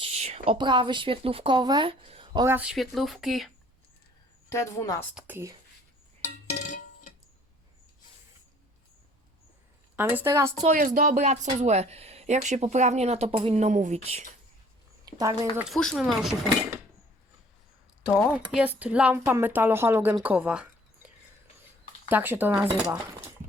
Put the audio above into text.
Oprawy świetlówkowe oraz świetlówki T12. A więc teraz co jest dobre, a co złe? Jak się poprawnie na to powinno mówić? Tak więc otwórzmy moją szufladkę. To jest lampa metalohalogenkowa. Tak się to nazywa.